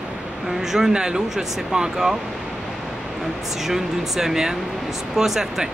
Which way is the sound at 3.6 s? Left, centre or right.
Centre.